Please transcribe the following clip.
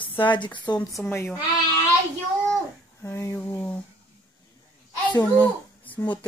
В садик, солнце мое. Аю. Все, мы смотрим.